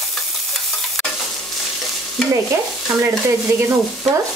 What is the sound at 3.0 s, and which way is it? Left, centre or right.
Stir, right.